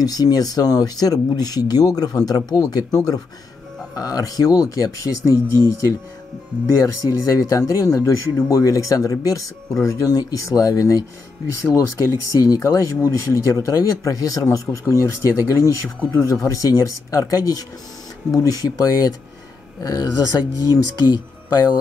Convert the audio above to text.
В семье отставного офицера, будущий географ, антрополог, этнограф, археолог и общественный деятель. Берс Елизавета Андреевна, дочь Любови Александра Берс, урожденной Иславиной. Веселовский Алексей Николаевич, будущий литературовед, профессор Московского университета. Голенищев Кутузов Арсений Аркадьевич, будущий поэт. Засадимский Павел